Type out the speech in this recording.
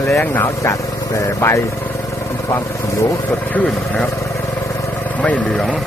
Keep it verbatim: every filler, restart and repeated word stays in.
แล้งหนาวจัดแต่ใบ มีความเขียวสดชื่นนะครับ ไม่เหลือง